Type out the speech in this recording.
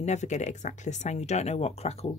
You never get it exactly the same. You don't know what crackle